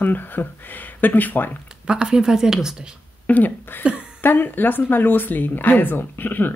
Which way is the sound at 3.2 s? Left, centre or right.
Left.